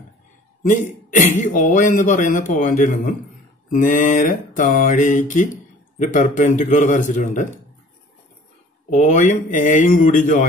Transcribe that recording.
ഇനി ഈ ഒ എന്ന് പറയുന്ന പോയിന്റിൽ നിന്നും നേരെ താഴേക്ക് ഒരു പെർപെൻഡിക്കുലർ വരച്ചിട്ടുണ്ട്. ഒയും എയും കൂടി ജോയിൻ.